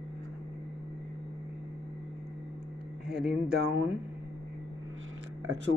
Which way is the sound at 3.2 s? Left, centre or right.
Centre.